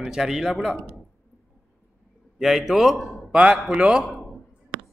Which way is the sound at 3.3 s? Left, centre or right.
Centre.